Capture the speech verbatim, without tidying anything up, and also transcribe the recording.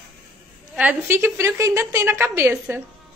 Ah, não fique frio que ainda tem na cabeça.